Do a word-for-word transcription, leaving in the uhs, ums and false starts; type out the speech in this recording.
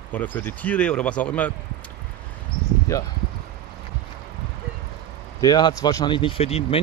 Oder für die Tiere oder was auch immer. Ja. Der hat es wahrscheinlich nicht verdient,